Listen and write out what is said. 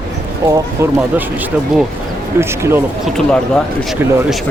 O hurmadır. İşte bu 3 kiloluk kutularda 3 kilo, 3,5.